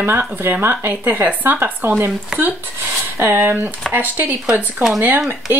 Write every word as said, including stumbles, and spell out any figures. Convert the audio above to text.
Vraiment, vraiment intéressant parce qu'on aime toutes euh, acheter les produits qu'on aime. Et